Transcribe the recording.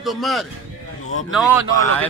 Tomar. No, no, lo que